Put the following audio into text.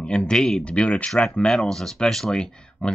Indeed, to be able to extract metals, especially when